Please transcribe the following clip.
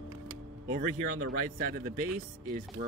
Over here on the right side of the base is where